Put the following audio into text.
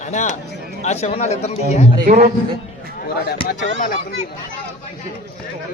ఆ చివరి ఇద్దరు. ఆ చివరి ఇద్దరు.